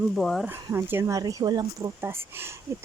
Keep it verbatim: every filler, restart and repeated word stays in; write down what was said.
January, walang prutas. Ito.